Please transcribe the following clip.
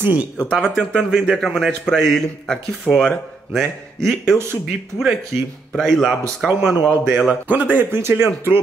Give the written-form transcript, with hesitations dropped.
Sim, eu tava tentando vender a caminhonete pra ele aqui fora, né? E eu subi por aqui pra ir lá buscar o manual dela. Quando de repente ele entrou,